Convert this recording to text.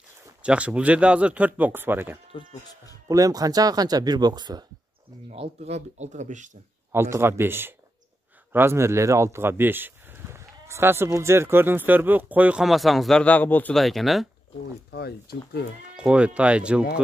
Жакшы, бул жерде азыр төрт бокс бар экен. Төрт бокс бар. Бул эми канчага канча бир боксу? 6га 5тен. 6га 5. Размерлери 6га 5. Кыскасы, бул жер, көрдүңүздөрбү, кой камасаңыздар дагы болчу да экен, э? Кой, тай, жылкы. Кой, тай, жылкы.